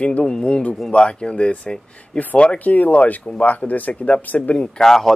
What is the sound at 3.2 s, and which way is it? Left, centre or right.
Speech, centre.